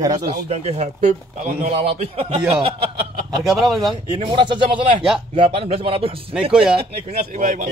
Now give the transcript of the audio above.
300. Undang ke Habib, takon nyolawati. Iya. Harga berapa, Bang? Ini murah saja, Mas Soleh. Ya. 18.500. Nego ya. Negonya sih baik, Mas.